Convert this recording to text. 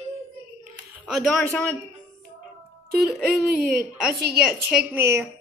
Oh darn, someone did alien. Actually, yeah, check me.